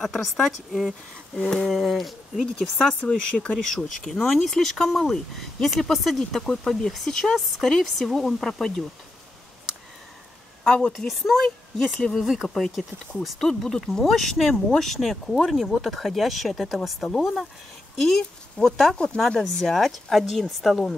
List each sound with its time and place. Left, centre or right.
0.0 s speech: centre
1.3 s speech: centre
1.7 s speech: centre
2.8 s speech: centre
3.5 s speech: centre
10.6 s speech: centre
10.9 s speech: centre
17.9 s speech: centre